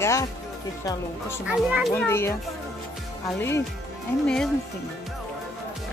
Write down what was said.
Bom dia. Ali? É mesmo, filho.